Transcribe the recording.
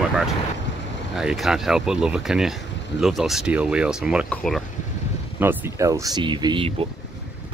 My part. You can't help but love it, can you? I love those steel wheels, and what a colour. Not the LCV, but